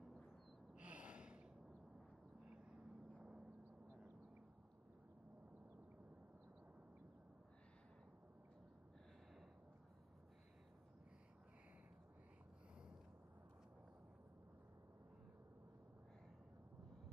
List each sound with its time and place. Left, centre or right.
0.7 s gasp: centre
2.5 s vehicle: right